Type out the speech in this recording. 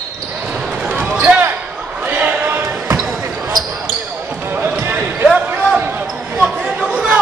Jack! Yep, yep. Come on, Cam, don't.